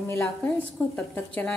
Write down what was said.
मिलाकर इसको तब तक चलाएं।